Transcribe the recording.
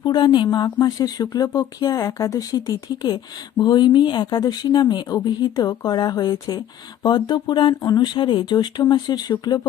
পুরাণে মাঘ মাসের শুক্লপক্ষিয়া একাদশী তিথিকে ভৈমী একাদশী নামে অভিহিত করা হয়েছে। পদ্মপুরাণ অনুসারে জ্যৈষ্ঠ মাসের শুক্লপক্ষ।